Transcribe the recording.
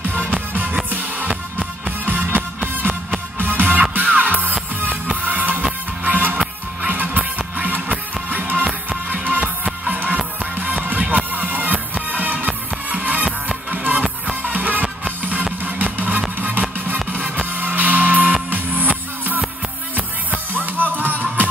คนเข้าทาน